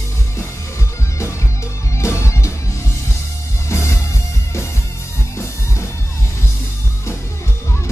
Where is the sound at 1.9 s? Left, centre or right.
Left.